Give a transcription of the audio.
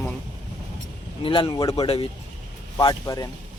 मग निलान वडबडवीत पाठपर्यंत.